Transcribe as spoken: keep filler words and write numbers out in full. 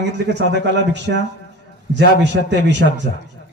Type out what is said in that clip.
सांगितले की साधकाला भिक्षा, ज्या वेशात त्या वेशात जा.